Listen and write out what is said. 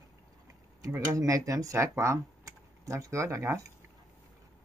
If it doesn't make them sick, well, that's good, I guess.